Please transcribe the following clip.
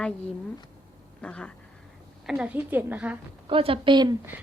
ยิ้ม นะคะ อันดับที่ 7 นะคะ ก็จะเป็น